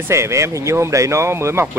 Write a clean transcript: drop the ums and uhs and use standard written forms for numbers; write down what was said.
Chia sẻ với em hình như hôm đấy nó mới mọc.